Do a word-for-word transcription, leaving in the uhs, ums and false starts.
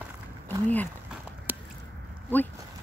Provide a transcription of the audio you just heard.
ตรงนี้กัน อุ้ย